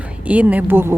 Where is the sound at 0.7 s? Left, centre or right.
Right.